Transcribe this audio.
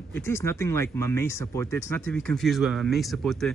It tastes nothing like mamey sapote. It's not to be confused with mamey sapote.